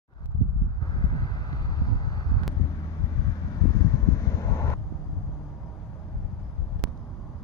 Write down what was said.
(no speech)